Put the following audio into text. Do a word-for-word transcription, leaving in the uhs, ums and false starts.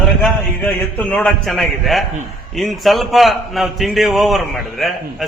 ಅದ್ರಾಗ ಈಗ ಎತ್ತು ನೋಡಕ್ ಚೆನ್ನಾಗಿದೆ. ಇನ್ ಸ್ವಲ್ಪ ನಾವು ತಿಂಡಿ ಓವರ್ ಮಾಡಿದ್ರೆ.